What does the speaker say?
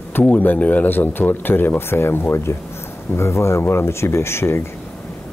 Túlmenően azon törjem a fejem, hogy vajon valami csibészség.